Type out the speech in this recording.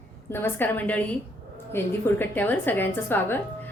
नमस्कार मंडळी, healthy food कट्ट्यावर सगळ्यांचं स्वागत.